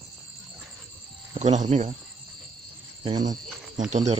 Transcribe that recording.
Con las hormigas, ¿eh? Hay un montón de